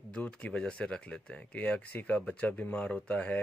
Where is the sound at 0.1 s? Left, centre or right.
Centre.